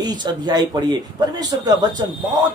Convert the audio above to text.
23 अध्याय पढ़िए। परमेश्वर का वचन बहुत।